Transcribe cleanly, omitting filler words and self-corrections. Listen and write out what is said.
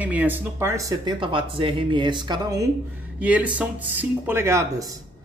RMS no par, 70 watts RMS cada um, e eles são de 5 polegadas.